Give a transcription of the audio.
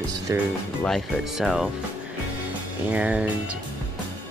Through life itself. And